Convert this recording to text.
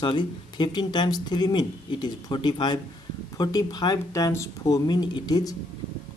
Sorry, 15 times 3 mean it is 45, 45 times 4 mean it is